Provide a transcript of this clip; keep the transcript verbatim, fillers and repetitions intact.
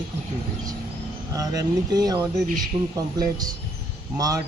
ক্ষতি হয়েছে। আর এমনিতেই আমাদের স্কুল কমপ্লেক্স, মাঠ।